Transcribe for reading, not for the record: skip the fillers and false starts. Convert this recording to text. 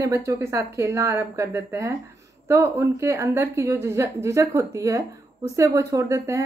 बच्चों के साथ खेलना आरंभ कर देते हैं तो उनके अंदर की जो झिझक होती है उससे वो छोड़ देते हैं।